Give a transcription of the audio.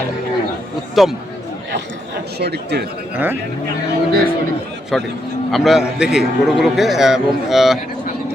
উত্তম। সঠিক। হ্যাঁ, সঠিক। আমরা দেখি গরুগুলোকে এবং।